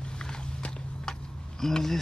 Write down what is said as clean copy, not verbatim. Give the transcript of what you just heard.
Здесь.